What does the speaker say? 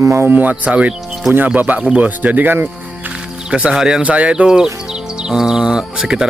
Mau muat sawit punya bapakku bos. Jadi kan keseharian saya itu sekitar